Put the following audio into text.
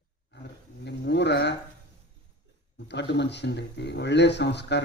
ಆದ್ರೆ ನಿಮ್ಮೂರ ದೊಡ್ಡ ಮನುಷ್ಯಂದೈತಿ, ಒಳ್ಳೆ ಸಂಸ್ಕಾರ.